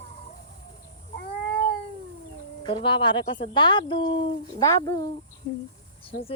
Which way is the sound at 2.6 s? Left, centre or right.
Centre.